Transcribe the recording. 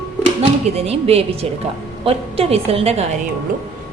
നമുക്കിതിനെയും വേവിച്ചെടുക്കാം. ഒറ്റ വിസിലിന്റെ കാര്യമേ ഉള്ളൂ.